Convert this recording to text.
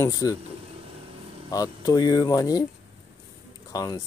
ンスープ。あっという間に完成。